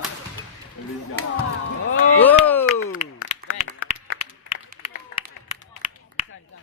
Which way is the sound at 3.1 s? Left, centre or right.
Left.